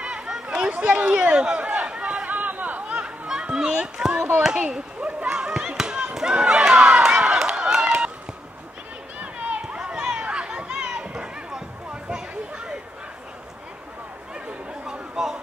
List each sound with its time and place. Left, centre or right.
0.0 s chatter: centre
0.6 s a sound: right
1.3 s run: right
2.3 s chatter: right
3.3 s children playing: centre
4.5 s a sound: right
6.1 s run: centre
9.2 s run: right
9.8 s a sound: centre
14.3 s chatter: centre